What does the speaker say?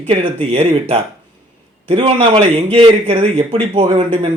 Ticket எடுத்து ஏறிவிட்டார். திருவண்ணாமலை எங்கே இருக்கிறது, எப்படி போக வேண்டும்?